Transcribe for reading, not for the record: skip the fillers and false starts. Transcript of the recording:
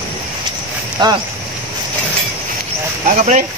Ah. Ah, ka, pre?